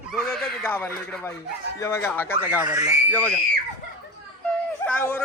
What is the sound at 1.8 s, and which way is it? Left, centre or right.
Speech, centre.